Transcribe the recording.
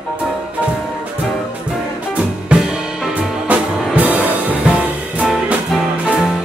(no speech)